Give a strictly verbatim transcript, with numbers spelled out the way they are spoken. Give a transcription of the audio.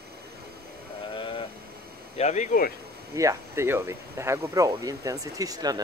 Uh, ja, vi går. Ja, det gör vi. Det här går bra. Vi är inte ens i Tyskland.